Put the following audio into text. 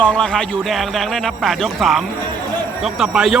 รองราคาอยู่แดงแดงได้นับ8ยก3ยกต่อไปยก